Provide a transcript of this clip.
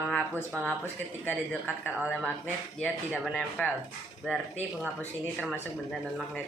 Penghapus ketika didekatkan oleh magnet dia tidak menempel. Berarti penghapus ini termasuk benda non magnet.